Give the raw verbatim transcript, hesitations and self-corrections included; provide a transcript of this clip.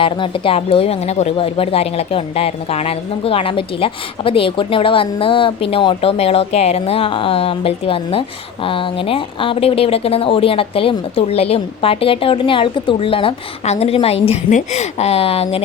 കേട്ടോ. ടാബ്ലോയും അങ്ങനെ കുറേ ഒരുപാട് കാര്യങ്ങളൊക്കെ ഉണ്ടായിരുന്നു കാണാനൊന്നും നമുക്ക് കാണാൻ പറ്റിയില്ല. അപ്പോൾ ദേവക്കൂട്ടൻ ഇവിടെ വന്ന് പിന്നെ ഓട്ടവും ബഹളമൊക്കെ ആയിരുന്നു. അമ്പലത്തിൽ വന്ന് അങ്ങനെ അവിടെ ഇവിടെ ഇവിടെ കിടന്ന് ഓടി നടക്കലും തുള്ളലും, പാട്ട് കേട്ട ഉടനെ ആൾക്ക് തുള്ളണം, അങ്ങനൊരു മൈൻഡാണ്. അങ്ങനെ.